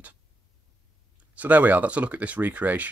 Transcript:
So there we are, that's a look at this recreation.